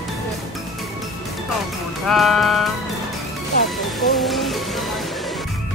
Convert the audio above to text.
豆腐汤。豆腐羹。